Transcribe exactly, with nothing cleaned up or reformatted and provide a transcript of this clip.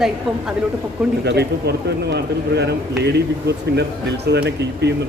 ഇപ്പം അതിലോട്ട് പൊയ്ക്കൊണ്ടിരിക്കുക. അപ്പോൾ ഇപ്പോൾ പുറത്തു വരുന്ന വാർത്തകൾ പ്രകാരം lady big boss winner Dilsha തന്നെ കീപ്പ് ചെയ്യുന്നുണ്ട്.